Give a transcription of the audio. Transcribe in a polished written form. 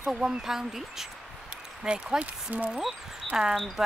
For £1 each. They're quite small, but